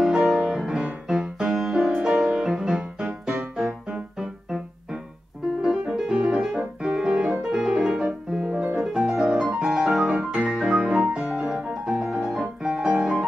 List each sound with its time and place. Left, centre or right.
0.0 s music: centre
3.0 s music: centre
3.5 s music: centre
5.6 s music: centre
7.0 s piano: centre
8.7 s music: centre
9.6 s piano: centre
9.8 s music: centre
11.4 s piano: centre